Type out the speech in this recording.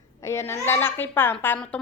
Ayan, ang lalaki pa. Paano to?